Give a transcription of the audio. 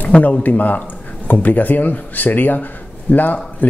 Una última complicación sería la